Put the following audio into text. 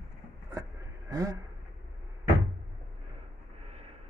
Huh?